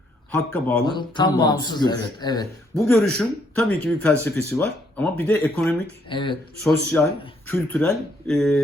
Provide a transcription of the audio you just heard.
Hakka bağlı tam bağımsız görüş. Evet. Bu görüşün tabii ki bir felsefesi var ama bir de ekonomik, sosyal, kültürel.